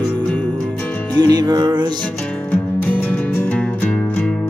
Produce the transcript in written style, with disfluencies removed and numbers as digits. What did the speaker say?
Universe.